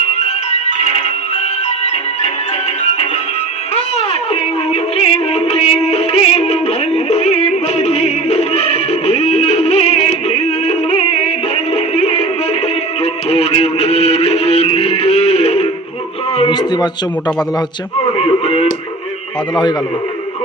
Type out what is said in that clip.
বুঝতে পারছো মোটা পাতলা হচ্ছে, পাতলা হয়ে গেল।